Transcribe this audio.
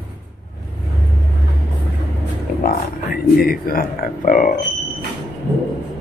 Nah, ini ke level.